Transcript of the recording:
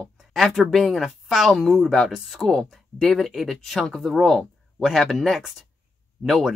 After being in a foul mood about his school, David ate a chunk of the roll. What happened next? No one.